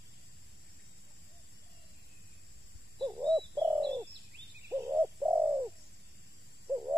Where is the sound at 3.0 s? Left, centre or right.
Centre.